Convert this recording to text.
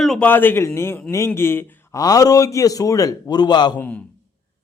உபாதைகள் நீங்கி ஆரோக்கிய சூழல் உருவாகும்.